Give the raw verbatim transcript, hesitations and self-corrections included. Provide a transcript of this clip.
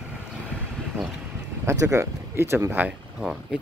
哦，啊，这个一整排，哦，一。